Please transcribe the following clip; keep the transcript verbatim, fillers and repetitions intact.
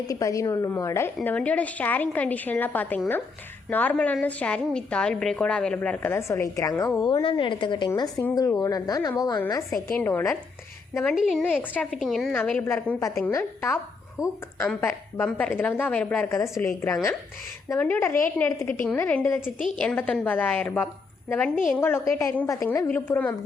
ரெண்டாயிரத்தி பதினொன்று மாடல். இந்த வண்டியோட ஸ்டேரிங் கண்டிஷன்லாம் பார்த்தீங்கன்னா நார்மலான steering with oil பிரேக்கோட அவைலபிளாக இருக்கதா சொல்லிக்கிறாங்க. ஓனர்னு எடுத்துக்கிட்டிங்கன்னா சிங்கிள் ஓனர் தான். நம்ம வாங்கினா செகண்ட் ஓனர். இந்த வண்டியில் இன்னும் எக்ஸ்ட்ரா ஃபிட்டிங் என்ன அவைலபிளாக இருக்குன்னு பார்த்தீங்கன்னா top hook, umber bumper இதெல்லாம் வந்து அவைலபிளாக இருக்கதா சொல்லியிருக்கிறாங்க. இந்த வண்டியோட ரேட்னு எடுத்துக்கிட்டிங்கன்னா ரெண்டு லட்சத்தி எண்பத்தொன்பதாயிரம் ரூபாய். இந்த வண்டி எங்கே லொக்கேட் ஆயிருக்குன்னு பார்த்தீங்கன்னா விழுப்புரம்.